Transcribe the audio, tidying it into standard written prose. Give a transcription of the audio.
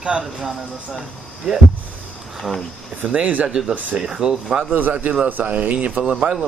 מקרב זיין איז א שכל. יא. פון איין זייט איז דאס שכל, פון אנדערע זייט איז דאס א ענין פון למעלה.